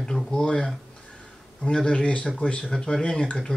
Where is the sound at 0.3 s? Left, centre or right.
Centre.